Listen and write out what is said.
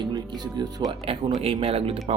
এগুলির কিছু কিছু ছোঁয়া এখনও এই মেলাগুলিতে পাওয়া।